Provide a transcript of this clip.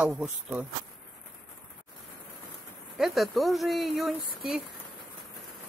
Августу. Это тоже июньский.